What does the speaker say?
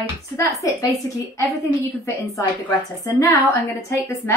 So that's it, basically everything that you can fit inside the Greta. So now I'm going to take this